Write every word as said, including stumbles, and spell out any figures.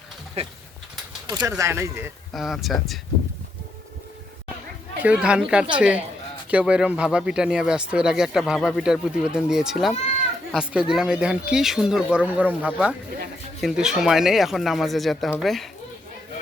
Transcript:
প্রচার যায় নাই যে। আচ্ছা আচ্ছা। কেউ ধান কাটছে, কেউ বা এরকম ভাপা পিঠা নিয়ে ব্যস্ত। এর আগে একটা ভাপা পিঠার প্রতিবেদন দিয়েছিলাম, আজকেও দিলাম। এই দেখেন কি সুন্দর গরম গরম ভাপা, কিন্তু সময় নেই, এখন নামাজে যেতে হবে।